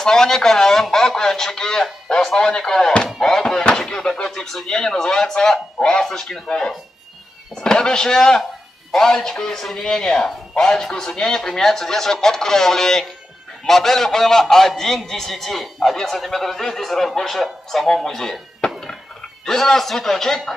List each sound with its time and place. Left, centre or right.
0.0 s a man's voice: centre
3.4 s knock: left
3.7 s a man's voice: centre
7.6 s a man's voice: centre
18.6 s a sound: left
19.4 s a man's voice: centre